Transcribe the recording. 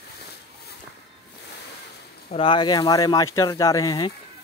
और आगे हमारे मास्टर जा रहे हैं।